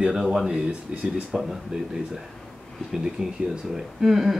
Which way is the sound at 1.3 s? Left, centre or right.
Centre.